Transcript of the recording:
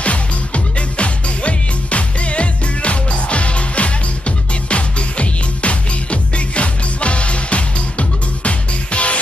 And that's the way it is. You know it's like that. And that's the way it is. Because it's like.